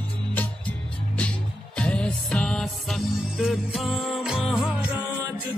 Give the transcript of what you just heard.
ऐसा सख्त था महाराज।